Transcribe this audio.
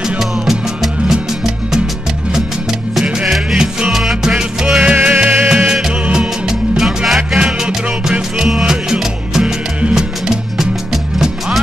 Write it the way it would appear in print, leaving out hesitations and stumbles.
Se deslizó hasta el suelo, la placa lo tropezó, ay hombre.